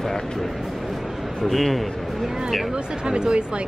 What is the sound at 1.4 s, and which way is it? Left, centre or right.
Speech, centre.